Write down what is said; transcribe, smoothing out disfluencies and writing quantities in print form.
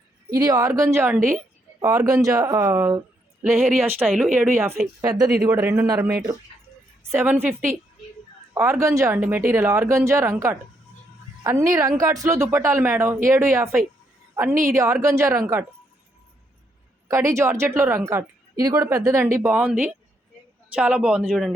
ఇది ఆర్గంజా అండి, organza leheriya style, 750. పెద్దది ఇది కూడా, 2.5 మీటరు, 750. ఆర్గంజా అండి మెటీరియల్, ఆర్గంజా రంకాట్. అన్ని రంకాట్స్లో దుప్పటాలు మేడం, 750 అన్నీ. ఇది ఆర్గంజా రంకాట్, కడి జార్జెట్లో రంకాట్. ఇది కూడా పెద్దదండి, బాగుంది, చాలా బాగుంది చూడండి.